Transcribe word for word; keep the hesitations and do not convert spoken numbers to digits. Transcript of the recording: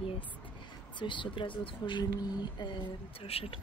Jest coś, co od razu otworzy mi e, troszeczkę.